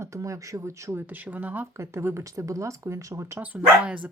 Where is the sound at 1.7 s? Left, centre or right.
Right.